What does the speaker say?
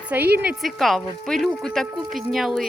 Це їй не цікаво. Пилюку таку підняли.